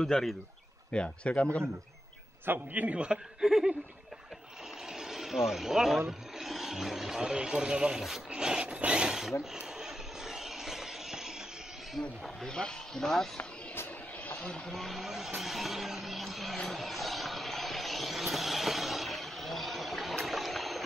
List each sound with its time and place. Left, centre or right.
0.0 s speech: centre
0.9 s speech: left
2.4 s a man's voice: right
3.3 s a sound: centre
4.9 s speech: centre
8.4 s zipper: centre
9.4 s vehicle: centre
12.0 s speech: centre
14.7 s a sound: centre
16.6 s vehicle: centre
20.2 s water: centre